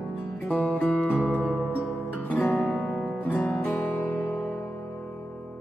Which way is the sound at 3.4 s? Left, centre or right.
Left.